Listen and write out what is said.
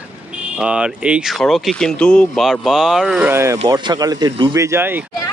আর এই সড়কই কিন্তু বারবার বর্ষাকালেতে ডুবে যায়।